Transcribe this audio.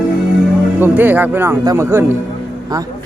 ทุ่มเทครับพี่น้องแต่เมื่อคืนนี่ฮะ